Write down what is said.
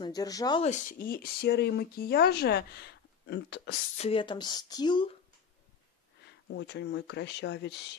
Держалась. И серые макияжи с цветом Steel. Очень мой красавец.